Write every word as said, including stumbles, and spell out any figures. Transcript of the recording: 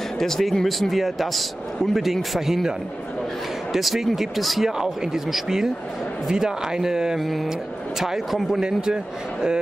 Deswegen müssen wir das unbedingt verhindern. Deswegen gibt es hier auch in diesem Spiel wieder eine Teilkomponente.